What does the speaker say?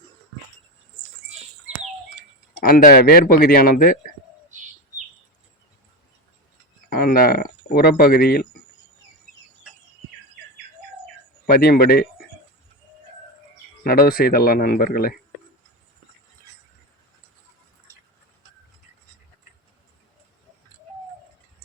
அந்த வேர் பகுதியானது அந்த உரப்பகுதியில் பதியும்படி நடவு செய்தரலாம் நண்பர்களே.